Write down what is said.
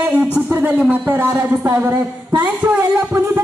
ಈ ಚಿತ್ರದಲ್ಲಿ ಮತ್ತೆ ರಾರಾಜಿಸ್ತಾ ಇದ್ದಾರೆ. Thank you ಎಲ್ಲ ಪುನೀತ್.